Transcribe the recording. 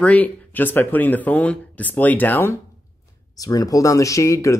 Just by putting the phone display down. So we're going to pull down the shade, go to